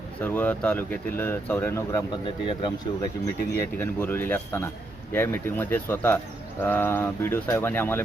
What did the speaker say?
सर्व तालुक्यातील 94 ग्रामपंचायतीच्या ग्रामसेवकाची मिटिंग या ठिकाणी बोलवलेली असताना या मिटिंगमध्ये स्वतः BDO साहेबांनी आम्हाला.